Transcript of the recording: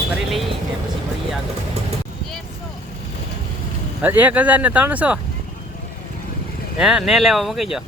કરી લઈએ ને પછી મળીએ આગળ. 1300. હે ને લેવા મૂકી જાઓ.